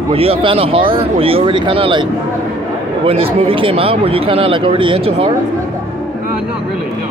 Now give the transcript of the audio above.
Were you a fan of horror? Were you already kind of like, when this movie came out, were you kind of like already into horror? Not really, no.